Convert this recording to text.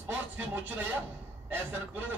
Sportskii muujinaya ee sanad gurada.